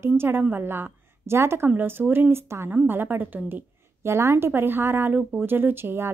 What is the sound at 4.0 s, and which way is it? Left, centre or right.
Speech, right.